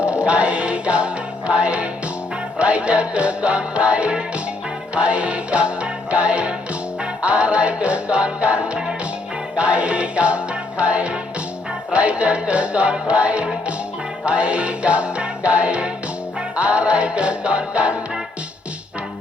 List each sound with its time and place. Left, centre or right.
0.0 s music: right